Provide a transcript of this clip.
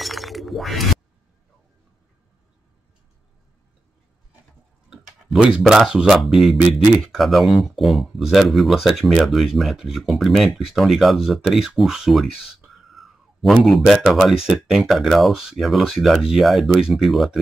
Dois braços AB e BD, cada um com 0,762 metros de comprimento, estão ligados a três cursores. O ângulo beta vale 70 graus e a velocidade de A é 2,3